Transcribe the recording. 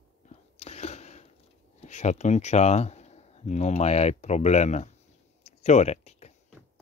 Și atunci nu mai ai probleme. Teoretic.